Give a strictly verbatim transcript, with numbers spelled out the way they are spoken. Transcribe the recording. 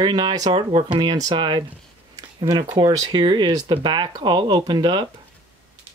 Very nice artwork on the inside. And then of course here is the back all opened up.